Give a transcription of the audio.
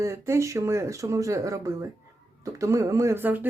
те, що ми вже робили. Тобто ми завжди.